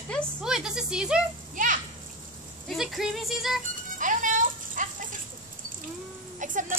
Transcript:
This? Oh, wait, this is Caesar? Yeah. Is it creamy Caesar? I don't know. Ask my sister. Except